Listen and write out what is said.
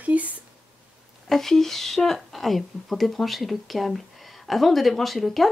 Affiche, allez, pour débrancher le câble. Avant de débrancher le câble,